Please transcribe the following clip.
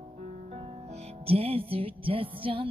Desert dust on.